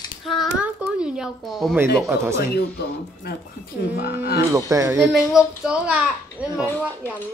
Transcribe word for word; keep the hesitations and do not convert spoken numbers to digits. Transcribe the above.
嚇，講完又講。我未錄啊，頭先。要講嗱，聽話啊。要錄定係要明明錄咗㗎，你咪屈人。